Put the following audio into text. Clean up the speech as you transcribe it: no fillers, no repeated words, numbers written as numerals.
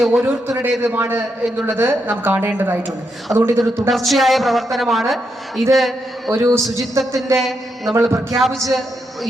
ഓരോരുത്തരുടേതുമാണ് എന്നുള്ളത് നാം കാണേണ്ടതായിട്ടുണ്ട്. അതുകൊണ്ട് ഇതൊരു തുടർച്ചയായ പ്രവർത്തനമാണ്. ഇത് ഒരു ശുചിത്വത്തിന്റെ നമ്മൾ പ്രഖ്യാപിച്ച്.